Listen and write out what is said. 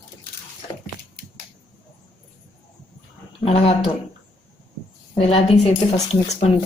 மிளகாத்தூள், இது எல்லாத்தையும் சேர்த்து ஃபஸ்ட் மிக்ஸ் பண்ணிக்கலாம்.